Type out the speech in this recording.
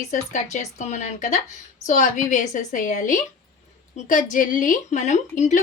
Pieces cut చేసుకోమన్నాను కదా, so అవి వేసేసేయాలి. ఇంకా జెల్లీ మనం ఇంట్లో.